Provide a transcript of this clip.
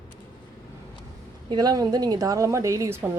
இதெல்லாம் வந்து நீங்கள் தாராளமாக டெய்லி யூஸ் பண்ணலாம்.